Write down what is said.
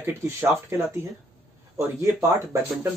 Racket की shaft कहलाती है और ये पार्ट बैडमिंटन।